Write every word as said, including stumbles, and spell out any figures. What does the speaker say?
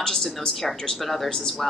Not just in those characters, but others as well.